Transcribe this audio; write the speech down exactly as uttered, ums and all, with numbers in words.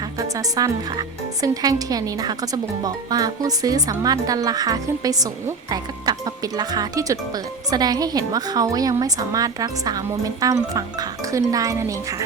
ก็จะสั้นค่ะ ซึ่งแท่งเทียนนี้นะคะ ก็จะบ่งบอกว่าผู้ซื้อสามารถดันราคาขึ้นไปสูง แต่ก็กลับมาปิดราคาที่จุดเปิด แสดงให้เห็นว่าเขายังไม่สามารถรักษาโมเมนตัมฝั่งขาขึ้นได้นั่นเองค่ะ